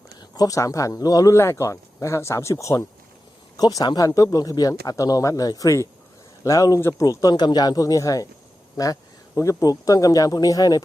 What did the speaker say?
ครบ 3,000 ลุงเอารุ่นแรกก่อนนะฮะ30 คน ครบ 3,000ปุ๊บลงทะเบียนอัตโนมัติเลยฟรี แล้วลุงจะปลูกต้นกำยานพวกนี้ให้ นะลุงจะปลูกต้นกำยานพวกนี้ให้ใน